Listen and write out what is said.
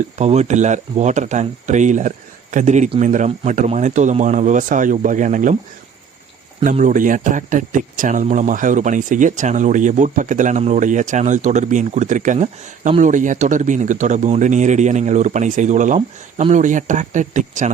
Power tiller, water tank, trailer, கதிரடிக்கும் இயந்திரம் மற்றும் அனைத்து விதமான விவசாய உபகரணங்களும் நம்மளுடைய tractor tech channel மூலமாக விற்பனை செய்ய சேனலுடைய போர்ட் பக்கத்தில் நம்மளுடைய சேனல் தொடர்பு எண் கொடுத்துருக்காங்க. நம்மளுடைய தொடர்பு எண்ணுக்கு தொடர்பு கொண்டு நேரடியாக நீங்கள் விற்பனை செய்து கொள்ளலாம். நம்மளுடைய tractor tech channel.